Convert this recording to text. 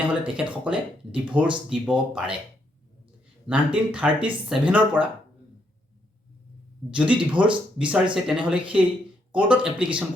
তেখেতসকলে ডিভ'ৰ্চ দিব পাৰে। 1937ৰ পৰা যদি ডিভ'ৰ্চ বিচাৰিছে, তেনেহ'লে সেই কোৰ্টত এপ্লিকেশ্যন।